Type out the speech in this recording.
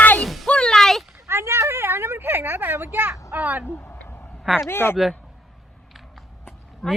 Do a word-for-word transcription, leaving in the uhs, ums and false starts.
พูดอะไร อันเนี้ยพี่อันนี้มันแข็งนะแต่เมื่อกี้อ่อน หักกรอบเลย